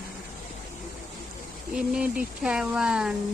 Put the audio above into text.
Ini di Cewan.